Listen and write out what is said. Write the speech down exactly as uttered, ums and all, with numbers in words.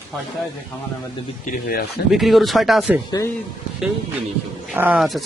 ছয়টা যে খামারের মধ্যে বিক্রি হয়ে আছে। বিক্রি গরু ছয়টা আছে। সেই সেই জিনিস এগুলো। আচ্ছা।